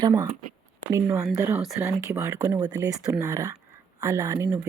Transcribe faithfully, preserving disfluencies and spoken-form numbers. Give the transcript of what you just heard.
మిత్రమా! నిన్ను అందరూ అవసరానికి వాడుకుని వదిలేస్తున్నారా? అలా అని నువ్వు.